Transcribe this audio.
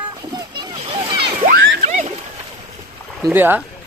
Hindi ah.